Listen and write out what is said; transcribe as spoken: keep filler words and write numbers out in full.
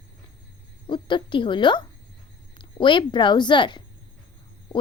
উত্তরটি হলো web browser.